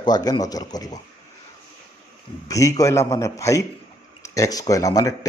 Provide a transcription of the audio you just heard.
ଆଗେ ନଜର କରିବ। ଭି କହିଲା ମାନେ 5, ଏକ୍ସ କହିଲା ମାନେ 10।